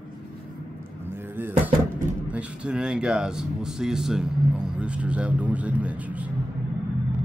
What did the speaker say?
And there it is. Thanks for tuning in, guys. We'll see you soon on Rooster's Outdoors Adventures.